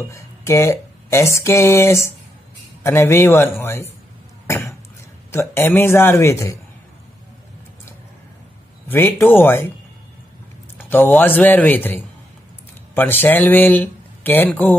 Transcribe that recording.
કે એસકેએસ અને V1 હોય તો am, is, are, V3, V2 હોય તો was, wear, V3. પણ shall, will, can, could.